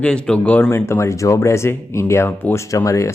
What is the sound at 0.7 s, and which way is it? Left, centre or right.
Speech, left.